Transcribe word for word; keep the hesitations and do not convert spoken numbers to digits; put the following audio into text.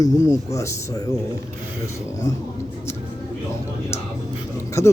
못 먹고 왔어요. 그래서 카드.